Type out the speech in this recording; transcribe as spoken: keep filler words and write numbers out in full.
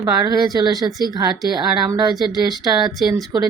বার হয়ে চলে এসেছি ঘাটে। আর আমরা ওই যে ড্রেসটা চেঞ্জ করে।